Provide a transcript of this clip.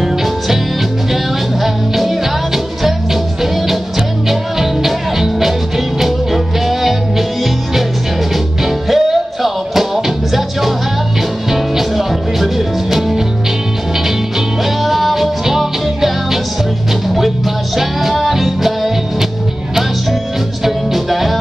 A 10-gallon hat. He rides to Texas in a 10-gallon hat. And people look at me, they say, "Hey, Tall Paul, is that your hat?" I said, "I believe it is." Well, I was walking down the street with my shiny bag, my shoes ringing down.